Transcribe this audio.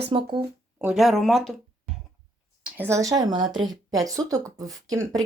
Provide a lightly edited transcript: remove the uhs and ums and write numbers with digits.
Смаку, для аромату. І залишаємо на 3-5 суток при